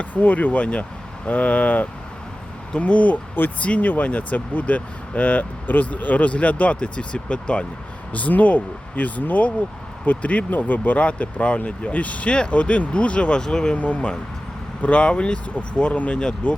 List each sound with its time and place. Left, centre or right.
0.0 s speech: left
6.7 s speech: left
8.1 s speech: left
11.0 s speech: left
13.4 s speech: centre
13.7 s speech: left